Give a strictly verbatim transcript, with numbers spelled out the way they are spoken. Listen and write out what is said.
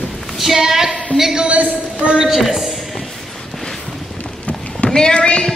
Chad Nicholas Burgess. Mary.